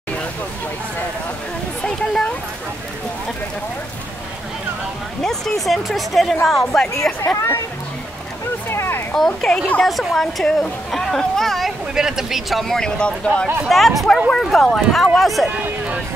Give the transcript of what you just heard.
Say hello. Misty's interested in all, but you. Okay, he doesn't want to. I don't know why. We've been at the beach all morning with all the dogs. That's where we're going. How was it?